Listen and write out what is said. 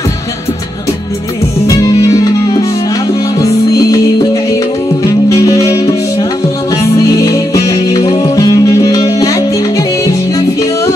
أغني ليك إن شاء الله بصيبك عيون، إن شاء الله بصيبك عيون، لا تنجرح في يوم.